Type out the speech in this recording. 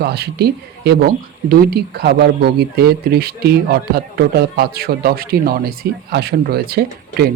80টি এবং দুইটি খাবার বগিতে 30টি, অর্থাৎ টোটাল 510টি নন এসি আসন রয়েছে ট্রেন।